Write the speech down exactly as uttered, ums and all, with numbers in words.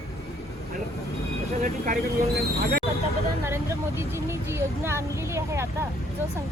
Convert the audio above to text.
आणि कशासाठी कार्यक्रम घेऊन माझा पंतप्रधान नरेंद्र मोदीजींनी जी योजना आणलेली आहे, आता जो.